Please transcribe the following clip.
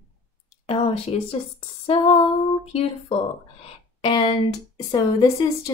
Oh, she is just so beautiful. And so this is